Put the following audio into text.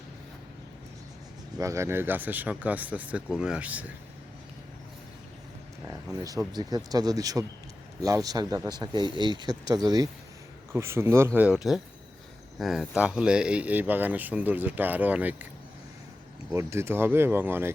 বাগানের গাছের সংখ্যা আস্তে আস্তে কমে আসছে। এখন এই সবজি ক্ষেতটা যদি সব লাল শাক, ডাঁটা শাক, এই ক্ষেতটা যদি খুব সুন্দর হয়ে ওঠে, হ্যাঁ, তাহলে এই বাগানের সৌন্দর্যটা আরও অনেক বর্ধিত হবে এবং অনেক।